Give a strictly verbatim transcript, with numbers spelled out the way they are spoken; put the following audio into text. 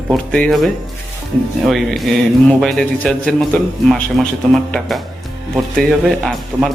ভরতেই হবে, ওই মোবাইলের রিচার্জের মতন মাসে মাসে তোমার টাকা ভরতেই হবে। আর তোমার।